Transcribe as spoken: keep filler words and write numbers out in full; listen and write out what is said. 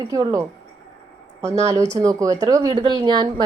ഒന്ന് ആലോചിച്ച് നോക്കൂ. എത്രയോ വീടുകളിൽ ഞാൻ.